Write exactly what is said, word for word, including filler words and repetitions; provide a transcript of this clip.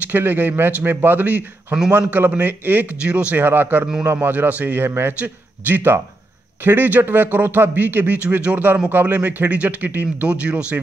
खेले गए मैच में बादली हनुमान क्लब ने एक जीरो से हराकर नूना माजरा से यह मैच जीता। खेड़ी जट व करौंथा बी के बीच हुए जोरदार मुकाबले में खेड़ी जट की टीम दो जीरो से।